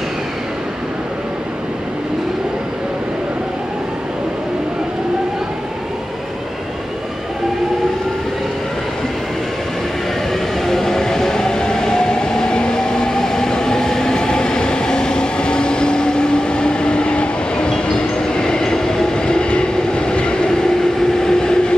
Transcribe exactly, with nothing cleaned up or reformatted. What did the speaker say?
(no speech)